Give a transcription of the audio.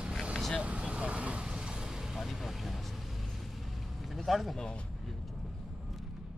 इसे वो काटनी है, आधी काटनी है बस। इतनी काट दूँ? हाँ, ये।